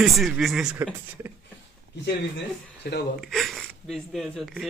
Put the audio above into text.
Business করতে চাই। কিসের বিজনেস সেটাও বল। বিজনেস হচ্ছে।